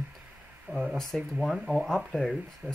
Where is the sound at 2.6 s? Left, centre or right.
Right.